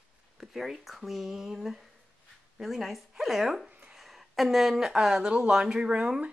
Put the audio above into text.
But very clean, really nice. Hello. And then a little laundry room.